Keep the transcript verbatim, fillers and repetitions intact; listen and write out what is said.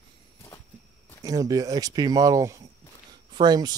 It'll be an X P model frame.